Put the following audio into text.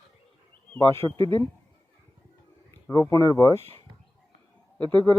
62 দিন রোপণের বয়স। এতে করে।